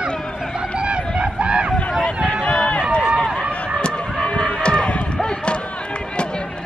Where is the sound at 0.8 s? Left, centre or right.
Right.